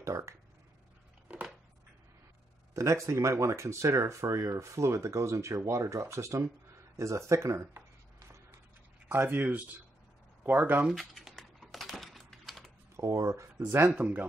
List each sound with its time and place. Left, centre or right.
0.0 s speech: right
2.7 s speech: right
7.0 s a sound: right
9.1 s speech: right
10.9 s typing: centre
12.9 s speech: right
13.8 s speech: centre